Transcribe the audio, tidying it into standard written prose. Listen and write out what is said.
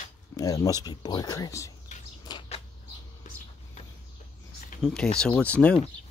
Yeah, it must be boy crazy. Okay, so what's new?